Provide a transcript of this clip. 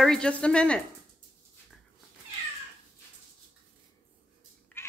Just a minute.